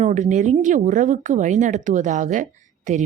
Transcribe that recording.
நெருங்கிய உறவுக்கு வழிநடத்துவதாக.